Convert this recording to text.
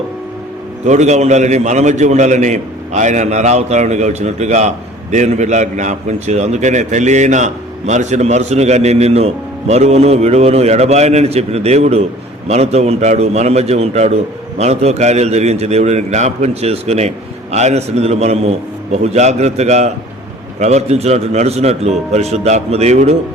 తోడుగా ఉండాలని, మన మధ్య ఉండాలని ఆయన నరావతారునిగా వచ్చినట్లుగా దేవుని బిడ్డ జ్ఞాపకం అందుకనే తల్లి అయినా మరచిన మరుసునుగా నేను నిన్ను మరువను, విడువను, ఎడబాయనని చెప్పిన దేవుడు మనతో ఉంటాడు, మన మధ్య ఉంటాడు, మనతో కార్యాలు జరిగించే దేవుడిని జ్ఞాపకం చేసుకుని ఆయన సన్నిధిలో మనము బహుజాగ్రత్తగా ప్రవర్తించినట్లు, నడుచున్నట్లు పరిశుద్ధాత్మ దేవుడు.